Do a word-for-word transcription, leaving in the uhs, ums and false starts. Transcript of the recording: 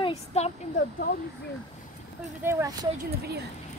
Stump in the dog museum over there where I showed you in the video.